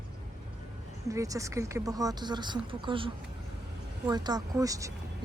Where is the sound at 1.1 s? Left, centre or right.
Centre.